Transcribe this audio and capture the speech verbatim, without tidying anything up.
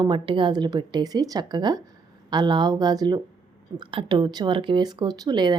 మట్టి గాజులు పెట్టేసి చక్కగా ఆ లావు గాజులు అటు చివరికి వేసుకోవచ్చు, లేదా.